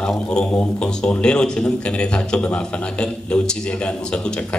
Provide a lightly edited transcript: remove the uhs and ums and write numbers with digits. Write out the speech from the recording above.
ኦሮሞውን፣ ኮንሶውን፣ ሌሎችንም ከመሬታቸው በማፈናቀል ለውጭ ዜጋ እንዲሰጡ ጨካኝ